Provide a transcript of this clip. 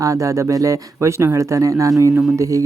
ಅದಾದ ಮೇಲೆ ವೈಷ್ಣವ್ ಹೇಳ್ತಾನೆ, ನಾನು ಇನ್ನು ಮುಂದೆ ಹೀಗೆ.